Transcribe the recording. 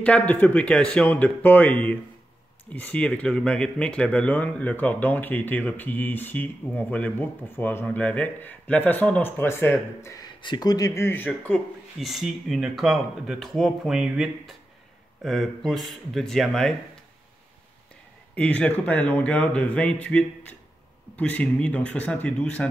Étape de fabrication de poi. Ici, avec le ruban rythmique, la ballonne, le cordon qui a été replié ici, où on voit le boucle pour pouvoir jongler avec. La façon dont je procède, c'est qu'au début, je coupe ici une corde de 3,8 pouces de diamètre et je la coupe à la longueur de 28 pouces et demi, donc 72 cm.